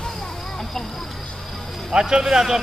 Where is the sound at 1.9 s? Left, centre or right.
Right.